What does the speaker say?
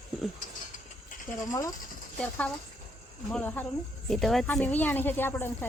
તેરો મળો ત્યારે ખાવા મળો સારું નહીં. એ તો વાત. સામે વિયાણી છે તે આપણે એમ થાય.